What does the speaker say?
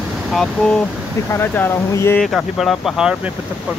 आपको दिखाना चाह रहा हूँ। ये काफ़ी बड़ा पहाड़ में पत्थर।